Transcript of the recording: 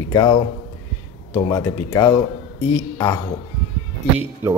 Picado, tomate picado y ajo. Y lo